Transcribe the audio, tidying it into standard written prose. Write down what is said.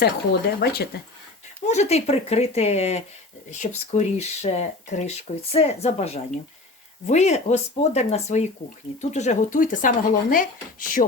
Це ходить, бачите? Можете й прикрити, щоб скоріше кришкою. Це за бажанням. Ви господар на своїй кухні. Тут уже готуйте. Саме головне, щоб